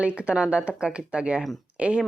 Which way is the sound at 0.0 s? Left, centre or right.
Right.